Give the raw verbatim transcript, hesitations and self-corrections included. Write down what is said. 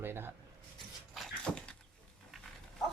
เลยนะฮะ